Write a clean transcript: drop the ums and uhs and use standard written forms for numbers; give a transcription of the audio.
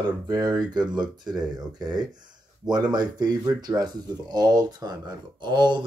A very good look today, okay? One of my favorite dresses of all time, out of all the